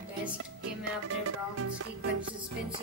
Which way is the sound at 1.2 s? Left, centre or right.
Right.